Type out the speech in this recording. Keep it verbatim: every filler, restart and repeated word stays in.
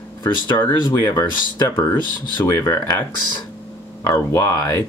For starters, we have our steppers. So we have our X, our Y,